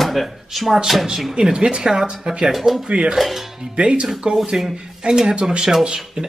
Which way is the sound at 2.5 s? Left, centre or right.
Centre.